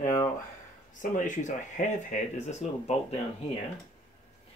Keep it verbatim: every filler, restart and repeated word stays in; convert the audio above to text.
Now, some of the issues I have had is this little bolt down here.